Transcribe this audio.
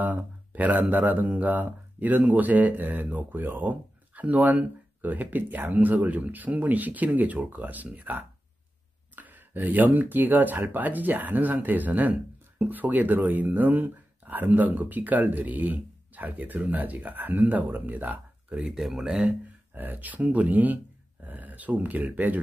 베란다라든가 이런 곳에 놓고요. 한동안 그 햇빛 양석을 좀 충분히 식히는 게 좋을 것 같습니다. 염기가 잘 빠지지 않은 상태에서는 속에 들어있는 아름다운 그 빛깔들이 잘게 드러나지가 않는다고 합니다. 그렇기 때문에 충분히 수분기를 빼줄.